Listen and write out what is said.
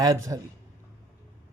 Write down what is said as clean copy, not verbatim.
हयात झाली.